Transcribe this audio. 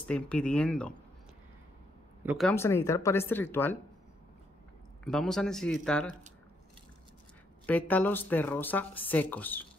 Estén pidiendo. Lo que vamos a necesitar para este ritual, vamos a necesitar pétalos de rosa secos.